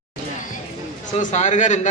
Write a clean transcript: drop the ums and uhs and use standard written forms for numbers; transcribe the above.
So sir గారు.